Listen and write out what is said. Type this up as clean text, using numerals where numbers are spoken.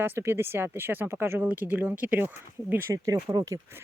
150. Зараз вам покажу великі ділянки, більше 3 років.